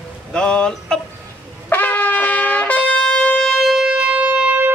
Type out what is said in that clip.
Dal up.